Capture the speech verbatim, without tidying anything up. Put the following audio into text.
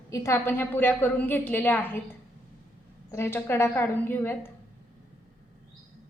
इथं आपण ह्या पुऱ्या करून घेतलेल्या आहेत. तर ह्याच्या कडा काढून घेऊयात.